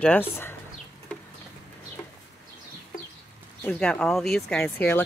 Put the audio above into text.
We've got all these guys here. Look